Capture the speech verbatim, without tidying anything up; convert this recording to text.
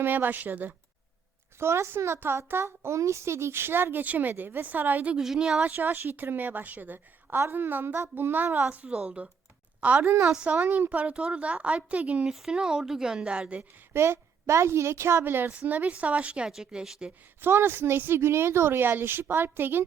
Başladı. Sonrasında tahta onun istediği kişiler geçemedi ve sarayda gücünü yavaş yavaş yitirmeye başladı. Ardından da bundan rahatsız oldu. Ardından Saman İmparatoru da Alptekin'in üstüne ordu gönderdi ve Belh ile Kabil arasında bir savaş gerçekleşti. Sonrasında ise güneye doğru yerleşip Alptekin.